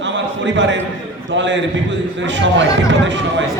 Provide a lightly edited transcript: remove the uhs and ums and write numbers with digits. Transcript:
আমার পরিবারের দলের বিপদের সময়।